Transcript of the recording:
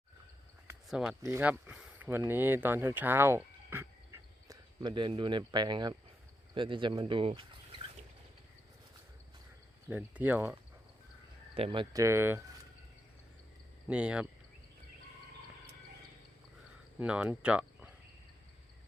สวัสดีครับ วันนี้ตอนเช้าๆ มาเดินดูในแปลงครับ เพื่อที่จะมาดู เดินเที่ยว แต่มาเจอ นี่ครับ หนอนเจาะ